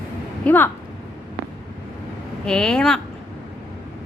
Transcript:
พี่หมอก เฮ้หมอก